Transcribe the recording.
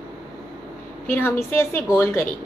फिर हम इसे ऐसे गोल करेंगे।